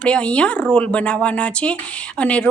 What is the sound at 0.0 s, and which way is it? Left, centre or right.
Speech, centre.